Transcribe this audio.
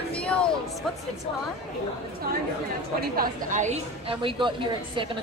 Meals. What's the time? The time is now 8:20 and we got here at 7.